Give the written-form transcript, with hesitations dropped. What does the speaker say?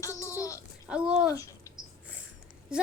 Алло. Алло.